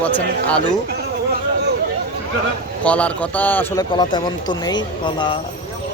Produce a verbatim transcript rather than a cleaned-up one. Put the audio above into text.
পাচ্ছেন আলু, কলার কথা আসলে কলা তেমন তো নেই, কলা।